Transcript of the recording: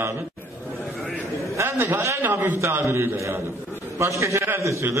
Abi. En hafif tabiriyle yani. Başka şeyler de söyler.